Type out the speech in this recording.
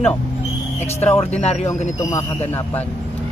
No, ekstraordinaryo ang ganitong mga kaganapan.